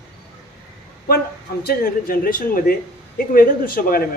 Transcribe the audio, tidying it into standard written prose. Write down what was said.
पण आमच्या जनरेशनमध्ये एक वेगळं दृश्य बघायला मिळालं.